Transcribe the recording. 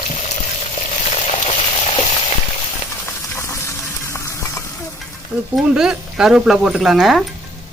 இது பூண்டு கருவேப்பிலை போட்டுக்கலாங்க.